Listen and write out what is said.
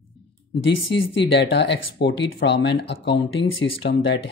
This is the data exported from an accounting system that